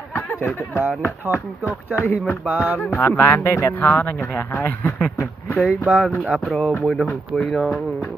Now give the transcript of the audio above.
ខ្ចីទៅបានអ្នកថតក៏ខ្ចីមិនបាន អត់បានទេអ្នកថតខ្ញុំប្រាប់ហើយ ខ្ចីបានអាប្រូមួយនោះអង្គុយនោះ។